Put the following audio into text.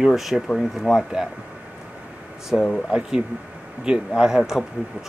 Viewership or anything like that. So I keep getting, I had a couple people